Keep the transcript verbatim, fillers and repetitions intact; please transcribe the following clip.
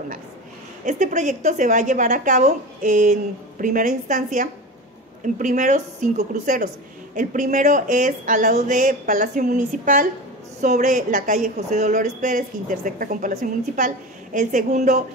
Este proyecto se va a llevar a cabo en primera instancia en primeros cinco cruceros. El primero es al lado de Palacio Municipal, sobre la calle José Dolores Pérez, que intersecta con Palacio Municipal. El segundo